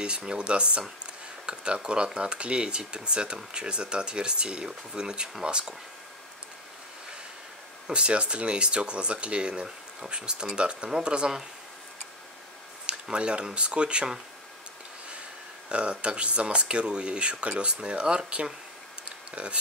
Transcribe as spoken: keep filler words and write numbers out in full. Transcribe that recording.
Мне удастся как-то аккуратно отклеить и пинцетом через это отверстие и вынуть маску. Ну, все остальные стекла заклеены, в общем, стандартным образом, малярным скотчем. Также замаскирую я еще колесные арки.